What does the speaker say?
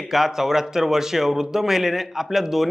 एका 74 वर्षीय वृद्ध महिलेने आपल्या दोन्ही